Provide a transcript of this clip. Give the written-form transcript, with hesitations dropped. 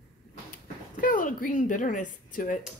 It's got a little green bitterness to it.